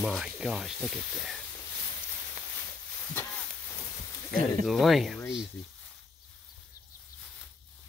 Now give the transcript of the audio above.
My gosh, look at that. That is crazy.